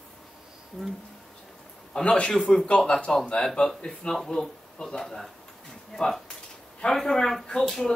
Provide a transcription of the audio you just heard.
I'm not sure if we've got that on there, but if not, we'll put that there. Yeah. Right. Can we come around cultural